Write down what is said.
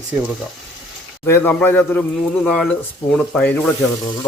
Mix ചെയ്ത് കൊടുക്കാം. അതായത് നമ്മളതിനകത്തൊരു 3-4 സ്പൂണ് തൈര് കൂടെ ചേർത്തിട്ടുണ്ട്.